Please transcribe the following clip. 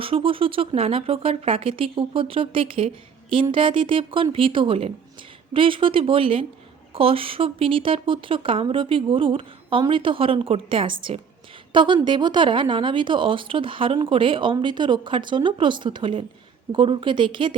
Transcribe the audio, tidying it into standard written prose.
অশুভসূচক নানা প্রকার প্রাকৃতিক উপদ্রব দেখে ইন্দ্রাদি দেবগণ ভীত হলেন। বৃহস্পতি বললেন, কশ্যপ বিনীতার পুত্র কামরূপী গরুড় অমৃত হরণ করতে আসছে। তখন দেবতারা নানাবিধ অস্ত্র ধারণ করে অমৃত রক্ষার জন্য প্রস্তুত হলেন। গরুড়কে দেখে।